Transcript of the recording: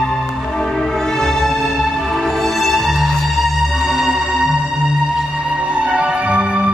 (no speech)